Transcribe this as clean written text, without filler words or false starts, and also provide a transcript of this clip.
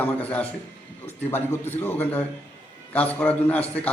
আমার কাছে আসে, স্ত্রী বাড়ি করতেছিল, ওখানটায় কাজ করার জন্য আসছে।